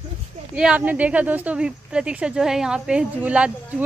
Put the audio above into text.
ये आपने देखा दोस्तों, भी प्रतीक्षा जो है यहाँ पे झूला झूल।